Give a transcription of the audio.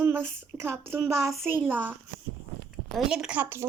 Kaplumbağasıyla. Öyle bir kaplumbağa.